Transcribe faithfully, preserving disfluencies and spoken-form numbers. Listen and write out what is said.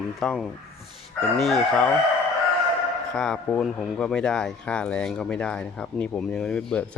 ต้องเป็นหนี้เขา ค่าปูนผมก็ไม่ได้ ค่าแรงก็ไม่ได้นะครับ นี่ผมยังไม่เบิก